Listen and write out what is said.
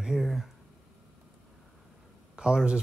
Here. Colors is.